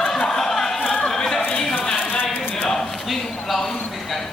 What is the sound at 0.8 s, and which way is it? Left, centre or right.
Chatter, left.